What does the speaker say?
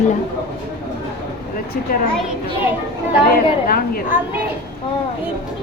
Rachita Davanagere.